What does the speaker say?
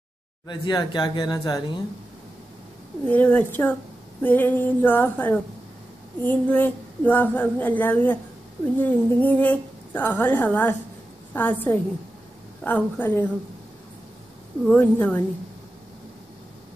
जी, क्या कहना चाह रही हैं? मेरे बच्चों, मेरे लिए दुआ करो, ईद में दुआ करो कि अल्लाह मियाँ मुझे ज़िंदगी में तो अक़ल हवास साथ रही, काम करें हम बोझ न बने।